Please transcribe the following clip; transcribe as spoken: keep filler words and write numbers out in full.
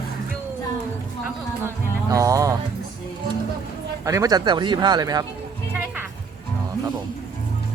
อยู่อำเภอเมืองนี่แหละ อ๋อ อันนี้มาจัดตั้งแต่วันที่ ยี่สิบห้า เลยไหมครับ ใช่ค่ะ อ๋อครับผม